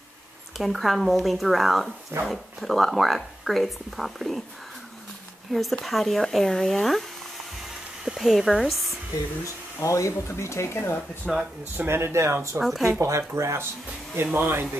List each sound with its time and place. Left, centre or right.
0.6 s speech: centre
5.5 s speech: centre
8.0 s speech: centre
9.4 s speech: left
11.3 s speech: centre
11.7 s speech: right
12.5 s speech: centre
13.3 s speech: right
14.1 s speech: right